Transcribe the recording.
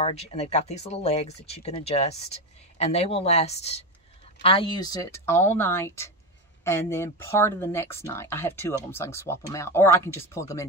And they've got these little legs that you can adjust, and they will last. I used it all night and then part of the next night. I have two of them, so I can swap them out, or I can just plug them in.